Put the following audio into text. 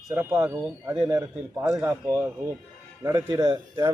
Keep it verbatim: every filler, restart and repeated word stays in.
சிறப்பாகவும் அதே நேரத்தில் பாதுகாப்பாகவும் நடத்திட தேவை.